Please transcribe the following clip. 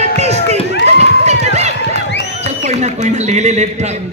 चल कोई ना, कोई ना, ले ले ले।